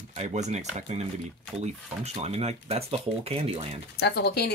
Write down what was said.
I wasn't expecting them to be fully functional. I mean, like, that's the whole Candyland. That's the whole Candy.